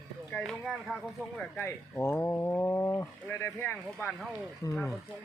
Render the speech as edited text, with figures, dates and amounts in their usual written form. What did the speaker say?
ใกล้โรงงานค่าขนส่งก็ใกล้ โอ้ ก็เลยได้แพงเพราะบ้านเฮาค่าขนส่ง